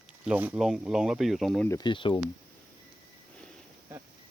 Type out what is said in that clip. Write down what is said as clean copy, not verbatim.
ลงลงลงแล้วไปอยู่ตรงนู้นเดี๋ยวพี่ซูม